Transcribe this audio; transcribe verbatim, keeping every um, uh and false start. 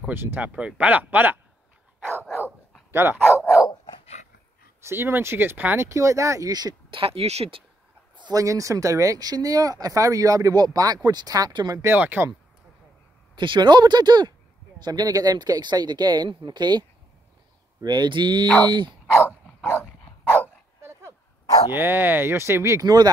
Backwards and tap her out. Bella, Bella! Gotta. So even when she gets panicky like that, you should ta you should fling in some direction there. If I were you, I would have walked backwards, tapped her and went, Bella, come. Because she went, oh, what did I do? So I'm going to get them to get excited again, okay? Ready? Bella, come. Yeah, you're saying we ignore that.